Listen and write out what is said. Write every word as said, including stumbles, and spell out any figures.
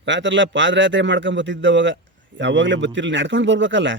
ರಾತ್ರೆಲ್ಲ ಪಾದಯಾತ್ರೆ ಮಾಡ್ಕೊಂಡ್ ಬರ್ತಿದ್ದವಾಗ ಯಾವಾಗಲೇ ಬರ್ತಿರ್ಲಿಲ್ಲ, ನಡ್ಕೊಂಡು ಬರ್ಬೇಕಲ್ಲ.